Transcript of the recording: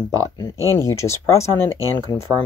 button, and you just press on it and confirm.